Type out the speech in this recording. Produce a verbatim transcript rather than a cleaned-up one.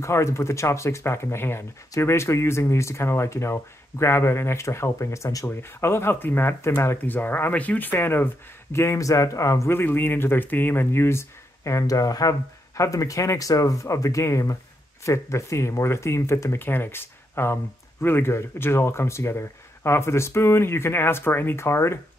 Cards and put the chopsticks back in the hand. So you're basically using these to kind of like, you know, grab it an extra helping essentially. I love how themat- thematic these are. I'm a huge fan of games that uh, really lean into their theme and use and uh, have, have the mechanics of, of the game fit the theme, or the theme fit the mechanics. Um, really good. It just all comes together. Uh, for the spoon, you can ask for any card.